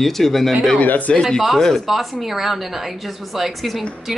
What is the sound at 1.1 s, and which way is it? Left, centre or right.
Speech, centre.